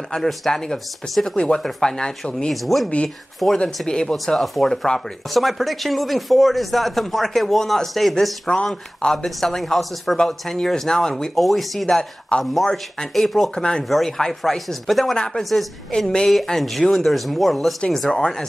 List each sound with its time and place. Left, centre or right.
0.1 s speech: centre
2.5 s speech: centre
12.3 s speech: centre
12.7 s speech: centre
13.6 s speech: centre
13.8 s speech: centre
15.1 s speech: centre
15.5 s speech: centre